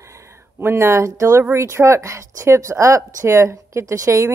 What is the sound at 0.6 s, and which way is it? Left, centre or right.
Speech, right.